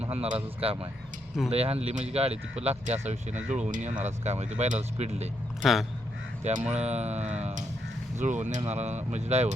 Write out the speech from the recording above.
हाणणाराचंच काम आहे. लय हाणली म्हणजे गाडी ती पण लागते असा विषय नाही, जुळवून येणाराच काम आहे. ते बैलाला स्पीड लय. त्यामुळं जुळवून येणारा म्हणजे ड्रायव्हर.